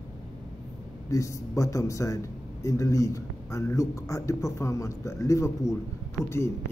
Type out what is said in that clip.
this bottom side in the league, and look at the performance that Liverpool put in.